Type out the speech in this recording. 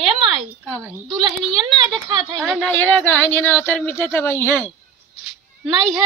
ए माई। का बहिन? दुल्हनियन ना देखात है। अरे नैहरे गा है, नवरात्र मिटे तब अइहैं। नैहरे।